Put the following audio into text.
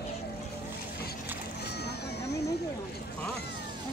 हाँ।